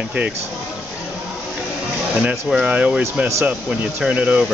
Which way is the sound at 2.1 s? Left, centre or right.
Centre.